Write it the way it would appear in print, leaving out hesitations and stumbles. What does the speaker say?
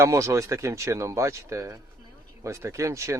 Я можу ось таким чином, бачите? Ось таким чином.